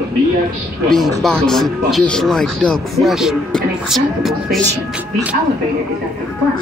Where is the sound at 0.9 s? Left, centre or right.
Centre.